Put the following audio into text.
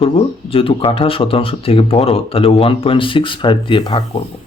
করব, যেহেতু কাঠা শতাংশ থেকে বড় তাহলে 1.65 দিয়ে ভাগ করব।